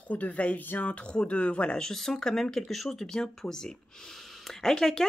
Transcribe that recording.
Trop de va-et-vient, trop de... Voilà, je sens quand même quelque chose de bien posé. Avec la